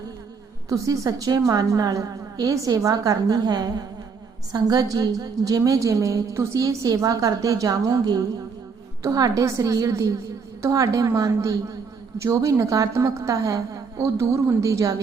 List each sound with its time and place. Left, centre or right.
0.7 s a woman's voice: right